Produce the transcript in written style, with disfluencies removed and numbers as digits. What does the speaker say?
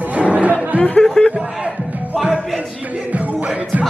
我还边骑边哭哎，操！